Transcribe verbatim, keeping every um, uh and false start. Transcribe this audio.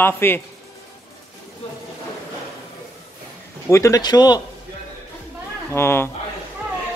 Coffee. Uy, ito na, Chu. Oh.